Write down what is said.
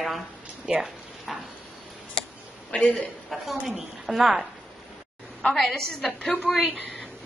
On? Yeah. Oh. What is it? Stop filming me. I'm not. Okay, this is the Poo-Pourri.